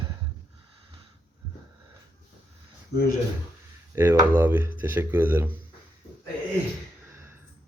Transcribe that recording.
Buyur canım. Eyvallah abi. Teşekkür ederim.